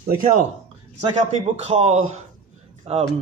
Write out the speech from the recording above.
Like hell, it's like how people call